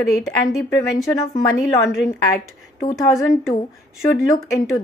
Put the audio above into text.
And the Prevention of Money Laundering Act 2002 should look into.